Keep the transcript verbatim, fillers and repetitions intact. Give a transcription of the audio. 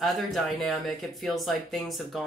Other dynamic, it feels like things have gone.